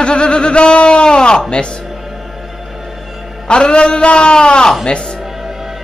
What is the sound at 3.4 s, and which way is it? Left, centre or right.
Speech, left.